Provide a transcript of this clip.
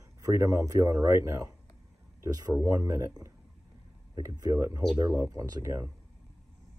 Freedom I'm feeling right now, just for 1 minute. They could feel it and hold their loved ones again.